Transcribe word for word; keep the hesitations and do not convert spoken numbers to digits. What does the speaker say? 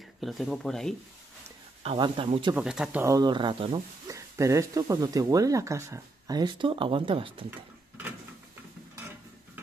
Que lo tengo por ahí, aguanta mucho porque está todo el rato, ¿no? Pero esto, cuando te huele la casa a esto, aguanta bastante.